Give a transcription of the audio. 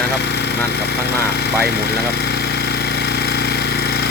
นะครับ นั่นครับข้างหน้าใบหมุนแล้วครับ